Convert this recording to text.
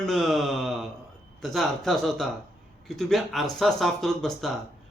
त्याचा अर्थ असा होता की तुम्ही आरसा साफ करत बसता.